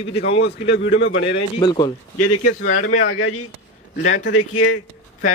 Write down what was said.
भी दिखाऊंगा, उसके लिए वीडियो में बने रहें जी। बिल्कुल। ये देखिए स्वेड में आ गया जी, लेंथ देखिए।